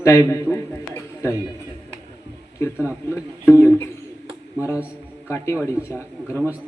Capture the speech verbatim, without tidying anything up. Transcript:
Time to time कीर्तन आपलं. महाराज काटेवाडीच्या ग्रामस्थ.